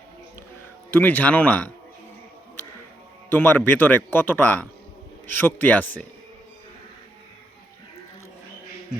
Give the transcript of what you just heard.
তুমি জানো না তোমার ভেতরে কতটা শক্তি আছে।